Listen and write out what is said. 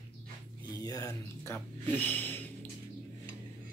Yan, kape.